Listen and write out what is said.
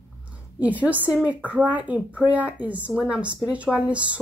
If you see me cry in prayer, is when I'm spiritually.